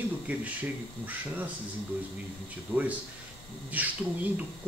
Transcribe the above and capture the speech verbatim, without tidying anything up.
Que ele chegue com chances em dois mil e vinte e dois, destruindo.